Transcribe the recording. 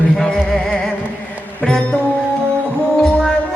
แพงประตูหัว